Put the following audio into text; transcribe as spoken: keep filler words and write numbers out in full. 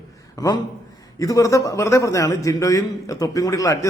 അപ്പം ഇത് വെറുതെ വെറുതെ പറഞ്ഞാണ്. ജിന്റോയും തൊപ്പിയും കൂടിയുള്ള അഡ്ജസ്റ്റ്.